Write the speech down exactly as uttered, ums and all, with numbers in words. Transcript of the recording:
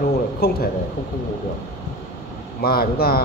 Này không thể để không không một được, mà chúng ta.